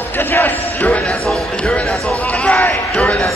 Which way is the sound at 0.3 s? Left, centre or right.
Left.